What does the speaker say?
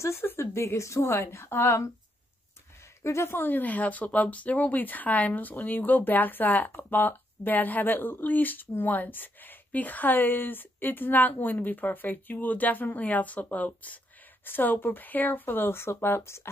This is the biggest one. You're definitely going to have slip-ups. There will be times when you go back to that bad habit at least once because it's not going to be perfect. You will definitely have slip-ups. So prepare for those slip-ups.